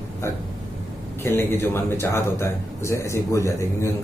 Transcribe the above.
खेलने की जो मन में चाहत होता है उसे ऐसे ही भूल जाते हैं, क्योंकि।